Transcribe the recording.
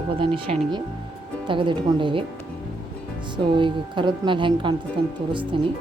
ಸಾಬುದಾನಿ ಶಾಣ್ಗಿ ತೆಗೆದಿಟ್ಕೊಂಡೇವಿ. So ಈಗ ಕರಿದ ಮೇಲೆ ಹೆಂಗೆ ಕಾಣ್ತೈತೆ ಅಂತ ತೋರಿಸ್ತೀನಿ.